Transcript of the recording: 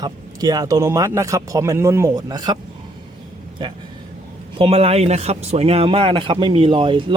ครับเกียร์อัตโนมัตินะครับพร้อม manual mode นะครับ เนี่ย พวงมาลัยนะครับ สวยงามมากนะครับ ไม่มีรอย